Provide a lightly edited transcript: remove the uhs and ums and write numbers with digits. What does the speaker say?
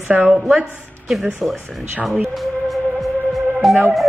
So let's give this a listen, shall we? Nope.